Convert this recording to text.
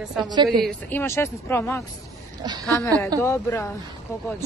Samo ljudi, ima 16 Pro Max, kamera je dobra, kogod.